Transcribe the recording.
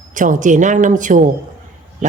ช่องเจนางนำโชค